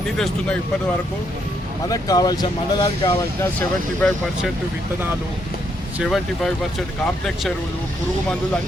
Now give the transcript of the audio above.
అన్ని తెస్తున్నాం. ఇప్పటి వరకు మనకు కావాల్సిన, మండలానికి కావాల్సిన 75% విత్తనాలు, 75% కాంప్లెక్స్ ఎరువులు, పురుగు మందులు.